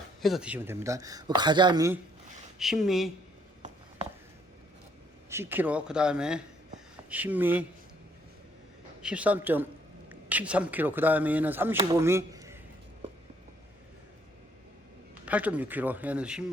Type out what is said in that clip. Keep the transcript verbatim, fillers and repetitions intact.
해서 드시면 됩니다. 가자미 십 미 십 킬로그램, 그 다음에 십 미 십삼 점 십삼 킬로그램, 그 다음에 얘는 삼십오 미 팔 점 육 킬로그램, 얘는 십.